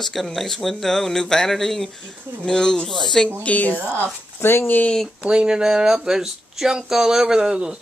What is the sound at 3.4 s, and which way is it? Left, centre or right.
Speech, left.